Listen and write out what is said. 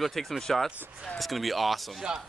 Go take some shots. It's going to be awesome.